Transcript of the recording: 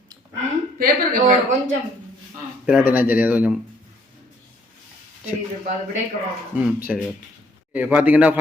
Paper. கொஞ்சம். பிராட்டினா சரி, அது கொஞ்சம். தெரியுது, அது விடைக்க. ம், சரி, ஓகே. பார்த்தீங்கன்னா.